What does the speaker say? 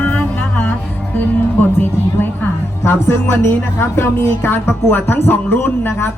านนะคะ ขึ้นบนเวทีด้วยค่ะ ครับซึ่งวันนี้นะครับเรามีการประกวดทั้ง 2 รุ่นนะครับ